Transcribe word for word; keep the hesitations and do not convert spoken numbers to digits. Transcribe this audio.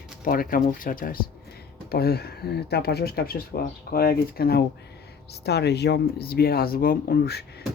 Po reklamówce to jest. Po, ta paczuszka przyszła od kolegi z kanału Stary Ziom zbiera złom. On już.